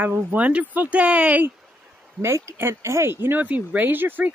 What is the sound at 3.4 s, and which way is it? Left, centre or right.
Speech, right.